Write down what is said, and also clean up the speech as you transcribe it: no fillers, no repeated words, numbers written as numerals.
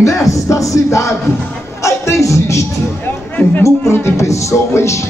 Nesta cidade ainda existe um número de pessoas.